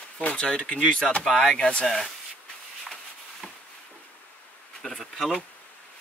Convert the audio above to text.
Folds out. I can use that bag as a bit of a pillow.